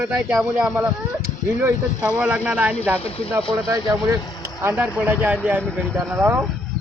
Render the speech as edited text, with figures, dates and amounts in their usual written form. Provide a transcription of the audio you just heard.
आहे, त्यामुळे आम्हाला व्हिडिओ इथंच थांबावं लागणार आहे आणि झाकणसुद्धा पडत आहे, त्यामुळे अंधार पडायच्या आधी आम्ही घरी जाणार आहोत.